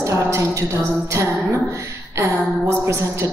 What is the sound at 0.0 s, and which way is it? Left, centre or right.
A woman's voice, right.